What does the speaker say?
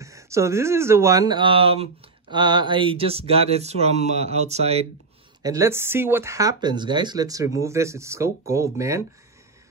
So this is the one. I just got it from outside. And let's see what happens, guys. Let's remove this. It's so cold, man.